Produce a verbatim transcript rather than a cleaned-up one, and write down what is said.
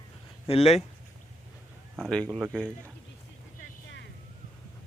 এলাই। আর এইগুলোকে।